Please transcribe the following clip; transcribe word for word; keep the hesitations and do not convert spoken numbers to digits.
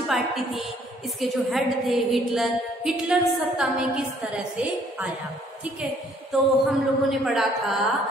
Party थी, इसके जो हेड थे हिटलर, हिटलर सत्ता में किस तरह से आया। ठीक है, तो हम लोगों ने पढ़ा था।